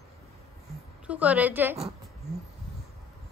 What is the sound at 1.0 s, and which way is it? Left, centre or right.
Speech, centre.